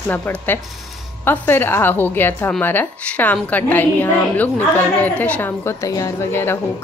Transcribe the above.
पड़ता है। और फिर हो गया था हमारा शाम का टाइम, यहाँ हम लोग निकल रहे थे शाम को तैयार वगैरह होकर।